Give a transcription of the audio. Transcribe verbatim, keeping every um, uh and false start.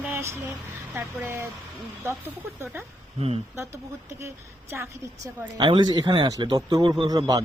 আসলে তারপরে দত্তপুকুর তো ওটা, হুম দত্তপুকুর থেকে চা খেতে ইচ্ছা করে। আমি বলি যে এখানে আসলে দত্তপুর সব বাদ।